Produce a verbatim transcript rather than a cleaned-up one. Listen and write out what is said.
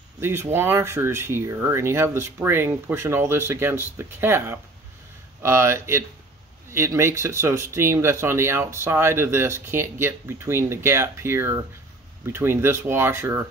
These washers here, and you have the spring pushing all this against the cap, uh, it, it makes it so steam that's on the outside of this can't get between the gap here, between this washer.